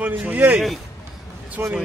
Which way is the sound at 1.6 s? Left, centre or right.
Right.